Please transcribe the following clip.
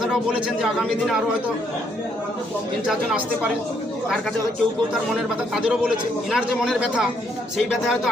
বলেছেন যে আগামী দিনে আরও হয়তো 3-4 জন আসতে পারে, তার কাছে হয়তো কেউ কেউ তার মনের ব্যথা তাদেরও বলেছে। এনার যে মনের ব্যথা, সেই ব্যথা হয়তো।